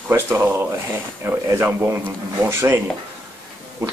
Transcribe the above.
Questo è già un buon segno.